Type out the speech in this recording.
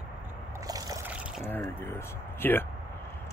There he goes. Yeah.